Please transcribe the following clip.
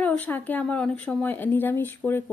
শাকে আমার অনেক সময় নিরামিষ করে।